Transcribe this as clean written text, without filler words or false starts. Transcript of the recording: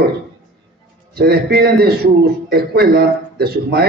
Se despiden de sus escuelas, de sus maestros.